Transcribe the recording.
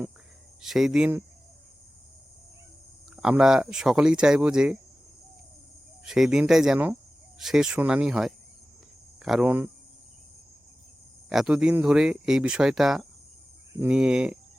সেই দিন আমরা সকলেই চাইব যে সেই দিনটাই যেন শেষ শুনানি হয়, কারণ এতদিন ধরে এই বিষয়টা নিয়ে।